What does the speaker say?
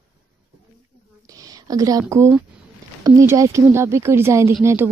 अगर आपको अपनी चॉइस के मुताबिक कोई डिज़ाइन देखना है तो।